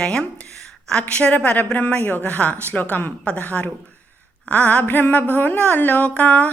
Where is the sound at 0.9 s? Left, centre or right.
Centre.